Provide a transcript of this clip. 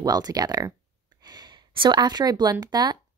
well together. So after I blended that,